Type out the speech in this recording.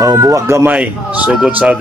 Oh, Buwak Gamay, Sogod Southern.